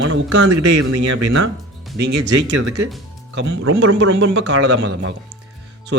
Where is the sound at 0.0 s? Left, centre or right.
Right.